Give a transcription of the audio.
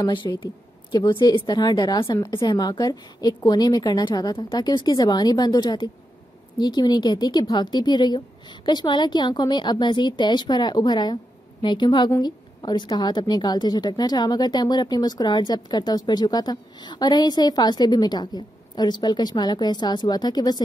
समझ रही थी कि वो उसे इस तरह डरा सहमा कर एक कोने में करना चाहता था ताकि उसकी ज़बान ही बंद हो जाती। ये क्यों नहीं कहती कि भागती फिर रही हो? कशमाला की आंखों में अब मज़ीद तैश उभर आया। मैं क्यों भागूंगी? और उसका हाथ अपने गाल से झटकना चाहा, मगर तैमूर अपनी मुस्कुराहट जब्त करता उस पर झुका था और रहे सही फासले भी मिटा गया। और उस पल कशमाला को एहसास हुआ था कि वह।